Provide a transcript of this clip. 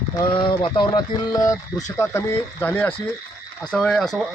वातावरणातील दृश्यता कमी झाली असं.